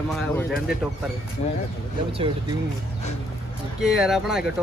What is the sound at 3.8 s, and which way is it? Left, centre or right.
Speech, centre.